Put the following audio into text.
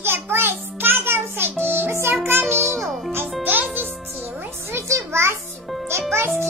Depois, cada um seguiu o seu caminho. Mas desistimos do divórcio. Depois que